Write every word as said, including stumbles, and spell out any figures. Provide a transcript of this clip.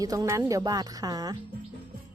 อยู่ตรงนั้นเดี๋ยวบาดขา